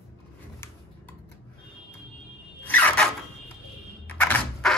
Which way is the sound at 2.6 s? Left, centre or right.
Centre.